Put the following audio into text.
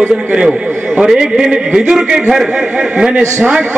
भोजन करो। और एक दिन विदुर के घर मैंने साग।